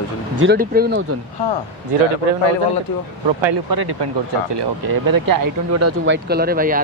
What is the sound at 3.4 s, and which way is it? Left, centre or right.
Speech, right.